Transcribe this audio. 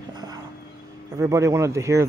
Everybody wanted to hear